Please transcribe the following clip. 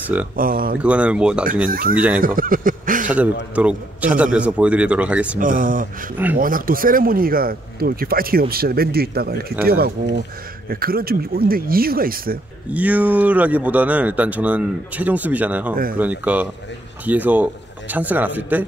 그거는 뭐 나중에 이제 경기장에서 찾아뵈서 보여드리도록 하겠습니다. 워낙 또 세레모니가 또 이렇게 파이팅이 넘치잖아요. 맨 뒤에 있다가 이렇게 뛰어가고. 예, 그런 좀 근데 이유가 있어요? 이유라기보다는 일단 저는 최종 수비잖아요. 네. 그러니까 뒤에서 찬스가 났을 때.